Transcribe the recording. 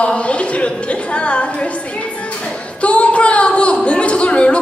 어디 틀렸는데? 괜찮아, 그럴 수 있지. Don't cry하고 몸이 저절로 열로.